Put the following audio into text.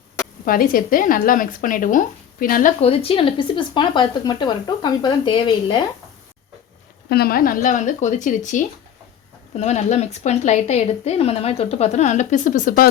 இப்போ அதையும் சேர்த்து நல்லா மிக்ஸ் பண்ணிவிடுவோம். இப்போ நல்லா கொதித்து நல்லா பிசு பிசுப்பான பதத்துக்கு மட்டும் வரட்டும், கம்மி பதம் தேவையில்லை. இந்த மாதிரி நல்லா வந்து கொதிச்சிருச்சு. இந்த மாதிரி நல்லா மிக்ஸ் பண்ணிட்டு லைட்டாக எடுத்து நம்ம இந்த மாதிரி தொட்டு பார்த்தோம்னா நல்லா பிசு பிசுப்பாக.